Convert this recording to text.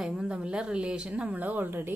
ടൈമും തമ്മിലുള്ള റിലേഷൻ നമ്മൾ ഓൾറെഡി.